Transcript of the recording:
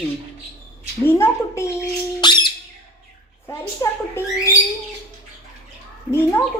வினோ குட்டி, சரிகா குட்டி, வினோ.